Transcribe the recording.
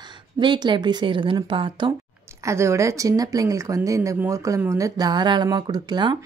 வீட்டில் எப்படி செய்கிறதுன்னு பார்த்தோம். அதோட சின்ன பிள்ளைங்களுக்கு வந்து இந்த மோர் குழம்பு வந்து தாராளமாக கொடுக்கலாம்.